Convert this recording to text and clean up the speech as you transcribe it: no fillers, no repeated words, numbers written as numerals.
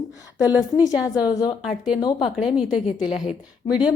तर लसणीच्या जवळजवळ 8 ते 9 पाकळ्या मी इथे घेतलेल्या आहेत. मीडियम.